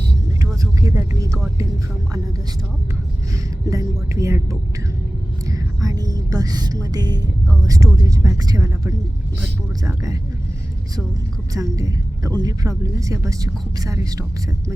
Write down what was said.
It was okay that we got in from another stop than what we had booked. आणि बसमध्ये storage bags ठेवायला पण भरपूर जागा आहे, सो खूप चांगले आहे. The only problem is या बसचे खूप सारे स्टॉप्स आहेत.